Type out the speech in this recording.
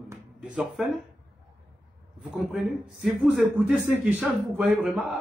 Des orphelins. Vous comprenez? Si vous écoutez ceux qui chantent, vous voyez vraiment,